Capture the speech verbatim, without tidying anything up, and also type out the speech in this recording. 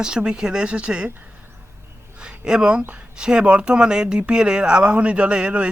ছবি খেলে এসেছে এবং সে বর্তমানে ডিপিএল এর আবাহনী দলে রয়েছে।